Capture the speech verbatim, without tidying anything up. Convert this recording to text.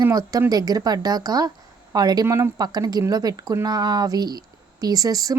మొత్తం దగ్గర పడ్డాక ఆల్రెడీ మనం పక్కన గిన్నెలో పెట్టుకున్న అవి పీసెస్.